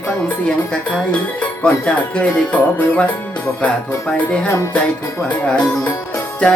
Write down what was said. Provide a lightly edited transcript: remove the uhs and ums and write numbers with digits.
ฟังเสียงกะไคก่อนจากเคยได้ขอเบอร์ไว้บ่กล้าโทรไปได้ห้ามใจทุกวัน ใจ